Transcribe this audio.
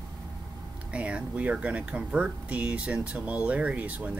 And we are going to convert these into molarities when